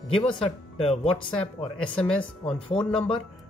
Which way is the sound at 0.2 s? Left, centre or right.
Centre.